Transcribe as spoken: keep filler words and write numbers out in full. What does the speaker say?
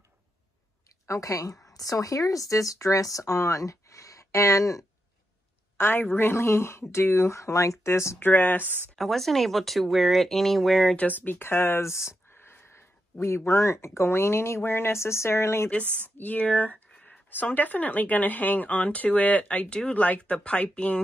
Okay, so here's this dress on, and I really do like this dress. I wasn't able to wear it anywhere just because we weren't going anywhere necessarily this year. So I'm definitely gonna hang on to it. I do like the piping.